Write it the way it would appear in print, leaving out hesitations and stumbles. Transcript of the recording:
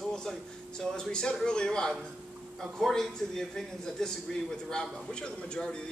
So as we said earlier on, according to the opinions that disagree with the Rambam, which are the majority of the